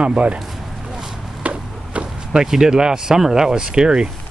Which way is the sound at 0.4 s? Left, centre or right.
Centre.